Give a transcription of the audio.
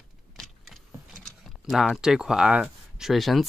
那这款水神。